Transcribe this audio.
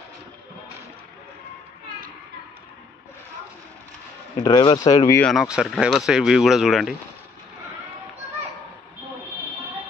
Driver side view అన్న, ఒకసారి driver side view కూడా చూడండి.